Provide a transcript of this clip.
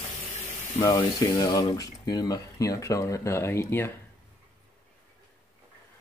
Mä olin siinä aluksi kylmä jaksanut äijä.